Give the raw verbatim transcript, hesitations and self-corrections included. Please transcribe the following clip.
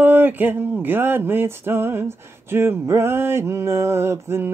And God made stars to brighten up the